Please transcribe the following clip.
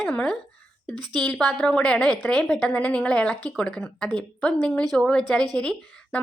നമ്മൾ ഇത് സ്റ്റീൽ പാത്രവും കൂടെയാണ്, എത്രയും പെട്ടെന്ന് തന്നെ നിങ്ങൾ ഇളക്കി കൊടുക്കണം. അത് എപ്പം നിങ്ങൾ ചോറ് വെച്ചാലും ശരി.